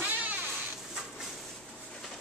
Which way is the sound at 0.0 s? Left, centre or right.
Right.